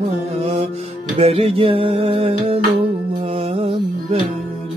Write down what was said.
Beri gel oğlan beri.